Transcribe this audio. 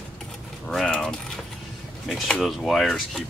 around. Make sure those wires keep